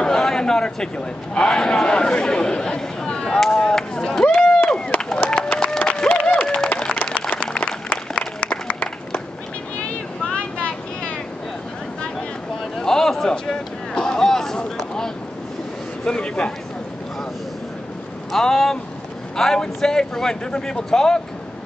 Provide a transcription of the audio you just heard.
I am not articulate. I am not articulate. We can hear you fine back here. Awesome. Awesome. Some of you pass. I would say for when different people talk,